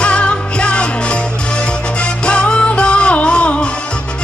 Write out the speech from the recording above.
I'm coming. Hold on.